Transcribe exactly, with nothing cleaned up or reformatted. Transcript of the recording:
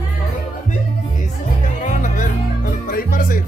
Eso, cabrón, a ver, bueno, por ahí parece.